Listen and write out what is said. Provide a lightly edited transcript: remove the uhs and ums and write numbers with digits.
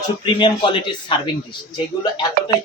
কিছু প্রিমিয়াম কোয়ালিটির serving dish, যেগুলো এতটাই।